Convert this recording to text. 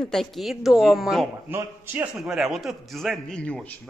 Такие дома. Дома. Но, честно говоря, вот этот дизайн мне не очень.